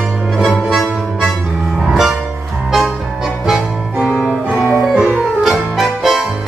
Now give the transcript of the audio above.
(no speech)